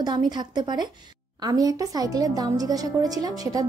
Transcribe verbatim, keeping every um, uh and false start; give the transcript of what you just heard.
দামই থাকতে পারে। আমি একটা সাইকেলের দাম জিজ্ঞাসা করেছিলাম, সেটার।